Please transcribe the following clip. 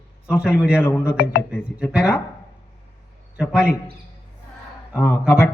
Social మీడియాలో ఉండొద్దని చెప్పేసి చెప్పారా? చెప్పాలి. కాబట్టి.